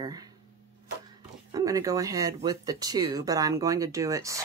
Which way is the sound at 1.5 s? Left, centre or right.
Centre.